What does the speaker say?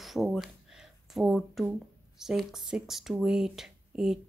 4, 4 2 6, 6 2 8, 8.